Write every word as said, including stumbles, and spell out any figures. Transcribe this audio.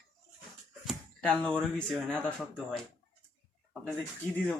টানলে বড় কিছু হয় না, এত শক্ত হয়। আপনাদের কি দিতে।